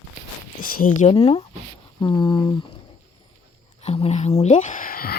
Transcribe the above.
সেই জন্য আমার আঙুলে।